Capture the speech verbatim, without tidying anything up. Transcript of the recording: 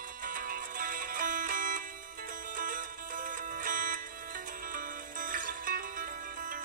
(no speech)